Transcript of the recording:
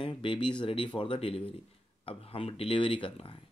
Baby is ready for the delivery. अब हम delivery करना है।